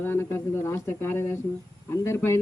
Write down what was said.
ప్రధాన కార్యదర్శులు, రాష్ట్ర కార్యదర్శులు అందరిపైన.